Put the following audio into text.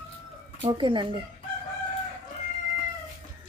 ఓకేనండి.